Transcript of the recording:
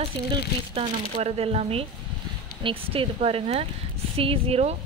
Single piece தான் நமக்கு வர்றது எல்லாமே. நெக்ஸ்ட் இது பாருங்கள், C0.